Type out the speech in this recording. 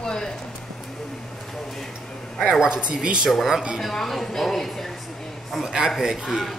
What? I got to watch a TV show while I'm eating. Okay, well, I'm going to make some eggs. I'm an iPad kid.